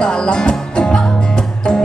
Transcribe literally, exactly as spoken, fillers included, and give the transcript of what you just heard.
Stalla.